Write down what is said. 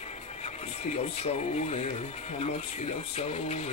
For your soul, and how much for your soul?